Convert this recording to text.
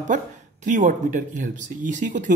पर 3 watt meter की help से। इसी को।